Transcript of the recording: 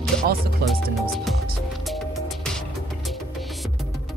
To also close the nose part.